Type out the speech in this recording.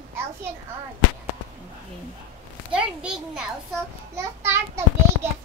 Elsie and Anya. Okay. They're big now, so let's start the biggest.